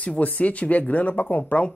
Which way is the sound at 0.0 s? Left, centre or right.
Left.